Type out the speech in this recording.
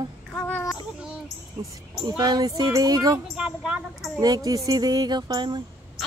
You finally see the eagle? Nick, do you see the eagle finally?